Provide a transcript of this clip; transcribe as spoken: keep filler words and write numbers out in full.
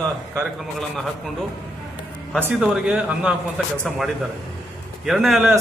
ಕಾರ್ಯಕ್ರಮಗಳನ್ನು ಹಾಕಿಕೊಂಡು ಹಸಿದವರಿಗೆ ಅನ್ನ ಹಾಕುವಂಥ ಕೆಲಸ ಮಾಡಿದ್ದಾರೆ. ಎರಡನೇ ಅಲೆ.